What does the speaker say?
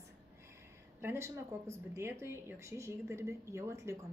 Pranešame kuopos budėtojui, jog šį žygdarbį jau atlikome.